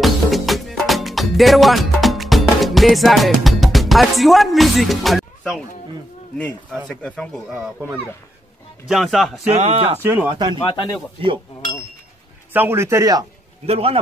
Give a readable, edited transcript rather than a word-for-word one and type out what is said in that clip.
Derwan. Ndeysaan. Ati One Music. Sangul. Ni, fenko, comment dire. Jansa, seno, attendez. Attendez quoi. Yo. Sangulu teriya. Ndelu kana.